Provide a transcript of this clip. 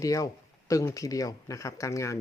เดียวตึงทีเดียวนะครับ การงาน